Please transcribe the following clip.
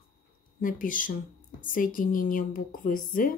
Напишем соединение буквы З.